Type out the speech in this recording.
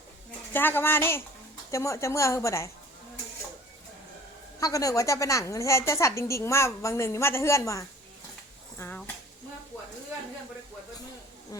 จะหากนมานี่ จะเมื่อคือบ่ได้ เฮาก็นึกว่าจะไปนั่งแท้จะสัตว์ดิ่งๆมาบางหนึ่งนี่มาแต่เฮือนบ่ อ้าว เมื่อกวดเฮือน เฮือนบ่ได้กวดเบิดมื้อ